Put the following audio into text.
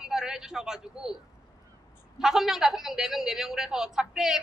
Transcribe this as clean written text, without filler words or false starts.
참가를 해주셔가지고 5명 5명 4명 4명으로 해서 작대.